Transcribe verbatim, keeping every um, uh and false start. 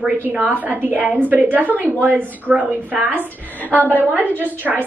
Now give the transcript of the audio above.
Breaking off at the ends, but it definitely was growing fast. Um, but I wanted to just try